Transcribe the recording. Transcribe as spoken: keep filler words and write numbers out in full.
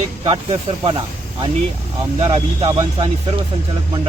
एक काटकसरपणा आणि आमदार अभिजित आबांचा आणि सर्व संचालक मंडळ.